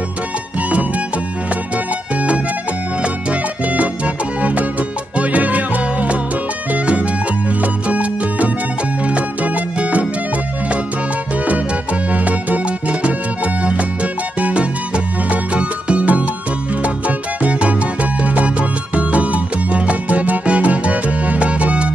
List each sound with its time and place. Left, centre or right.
0.7 s music: right
3.0 s music: right
12.1 s music: right
17.4 s music: right